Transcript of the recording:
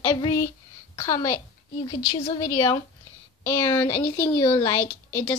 Every comment, you could choose a video and anything you like. It doesn't.